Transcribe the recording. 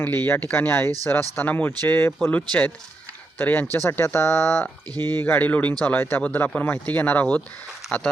सांगली या ठिकाणी आहे. सर असताना मूळचे पलूसचे आहेत. तर यांच्यासाठी आता ही गाडी लोडिंग चालू आहे, त्याबद्दल आपण माहिती घेणार आहोत आता.